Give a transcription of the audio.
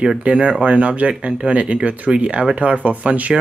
Your dinner or an object and turn it into a 3D avatar for fun sharing.